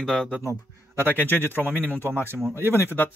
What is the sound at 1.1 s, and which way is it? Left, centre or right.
Speech, left.